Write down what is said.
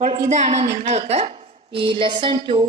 അപ്പോൾ ഇതാണ് നിങ്ങൾക്ക് ഈ ലെസൺ 2.